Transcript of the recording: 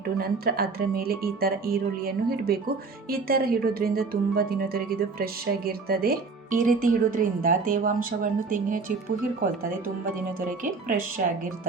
ನಂತರ ಅದರ ಮೇಲೆ ಈ ಥರ ಈರುಳ್ಳಿಯನ್ನು ಇಡಬೇಕು. ಈ ಥರ ಇಡೋದ್ರಿಂದ ತುಂಬ ದಿನದವರೆಗೆ ಇದು ಫ್ರೆಶ್ ಆಗಿರ್ತದೆ. ಈ ರೀತಿ ಇಡೋದ್ರಿಂದ ತೇವಾಂಶವನ್ನು ತೆಂಗಿನ ಚಿಪ್ಪು ಹೀರ್ಕೊಳ್ತದೆ, ತುಂಬ ದಿನದವರೆಗೆ ಫ್ರೆಶ್ ಆಗಿರ್ತದೆ.